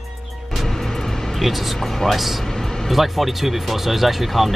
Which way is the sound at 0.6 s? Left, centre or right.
Centre.